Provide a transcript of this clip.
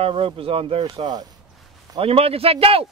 Rope is on their side. On your mark and set, go!